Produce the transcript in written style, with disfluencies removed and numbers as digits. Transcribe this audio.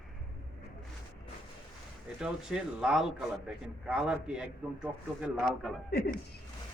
এটা হচ্ছে লাল কালার, দেখেন কালার কি একদম টকটকে লাল কালার।